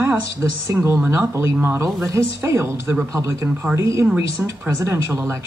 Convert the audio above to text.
Past the single monopoly model that has failed the Republican Party in recent presidential elections.